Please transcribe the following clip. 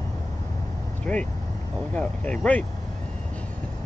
Straight. Oh, look out. Okay, right.